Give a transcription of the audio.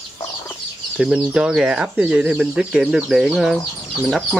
Thì mình cho gà ấp như vậy thì mình tiết kiệm được điện hơn. Mình ấp.